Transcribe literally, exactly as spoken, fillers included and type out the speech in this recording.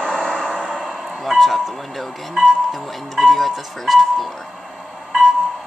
Watch out the window again, then we'll end the video at the first floor.